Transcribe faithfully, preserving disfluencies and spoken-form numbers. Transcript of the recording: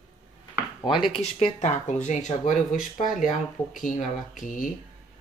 Olha que espetáculo, gente. Agora eu vou espalhar um pouquinho ela aqui.